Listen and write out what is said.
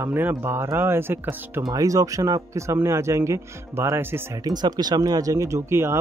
सामने ना 12 ऐसे कस्टमाइज ऑप्शन आपके सामने आ जाएंगे, 12 ऐसी सेटिंग्स आपके सामने आ जाएंगे जो कि आप।